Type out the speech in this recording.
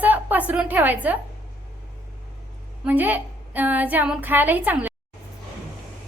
असं पसरून ठेवायचं, म्हणजे जामून खायलाही चांगलं.